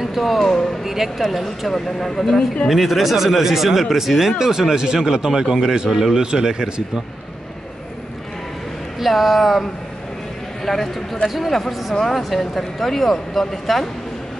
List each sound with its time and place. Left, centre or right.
0.0 s speech: centre
1.7 s speech: centre
2.7 s speech: centre
9.0 s speech: centre
10.6 s speech: centre